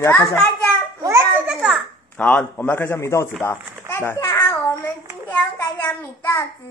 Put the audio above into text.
要开箱。我要吃这个。好，我们来开箱祢豆子吧。大家好，我们今天要开箱米豆子。